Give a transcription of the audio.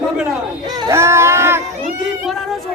হবে না। যদি পড়ারও।